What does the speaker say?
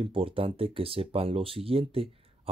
Importante que sepan lo siguiente.